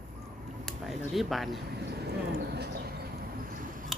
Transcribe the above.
ไปแล้วดิบานนี่ อืม